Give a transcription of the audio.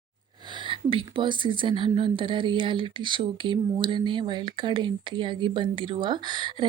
Big boss season 11ರ reality ಶೋಗೆ ಮೂರನೇ wild card ಎಂಟ್ರಿಯಾಗಿ ಬಂದಿರುವ.